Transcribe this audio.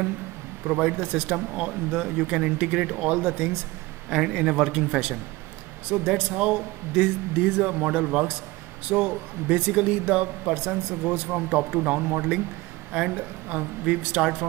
Provide the system, you can integrate all the things and in a working fashion. So that's how this model works. So basically the persons goes from top to down modeling, and we start from.